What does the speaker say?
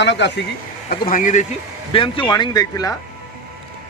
ଆସିକି ତାକୁ ଭାଙ୍ଗି ଦେଇଛି। ବିଏମସି ୱାର୍ଣ୍ଣିଂ ଦେଇଥିଲା।